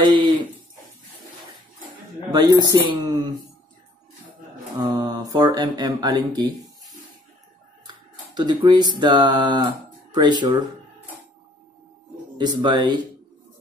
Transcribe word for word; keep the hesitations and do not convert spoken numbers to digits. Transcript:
By using uh, four millimeter Allen key to decrease the pressure is by